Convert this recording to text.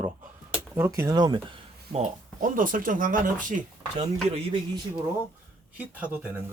이렇게 해놓으면 뭐 온도 설정 상관없이 전기로 220으로 히터도 되는.